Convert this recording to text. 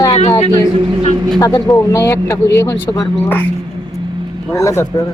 আগে আগে তাদের বউ নাই, একটা করে, এখন সবার বউ আছে।